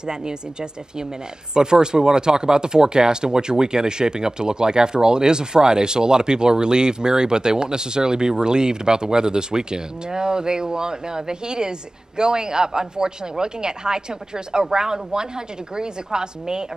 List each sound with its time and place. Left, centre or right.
0.0 s speech: right